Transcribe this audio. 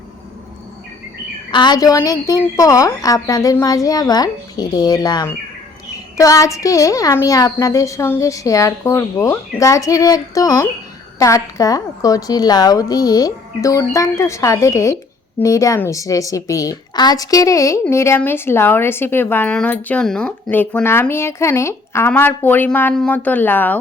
আজ অনেক দিন পর আপনাদের মাঝে আবার ফিরে এলাম। তো আজকে আমি আপনাদের সঙ্গে শেয়ার করব গাছের একদম টাটকা কচি লাউ দিয়ে দুর্দান্ত স্বাদের এক নিরামিষ রেসিপি। আজকের এই নিরামিষ লাউ রেসিপি বানানোর জন্য দেখুন, আমি এখানে আমার পরিমাণ মতো লাউ।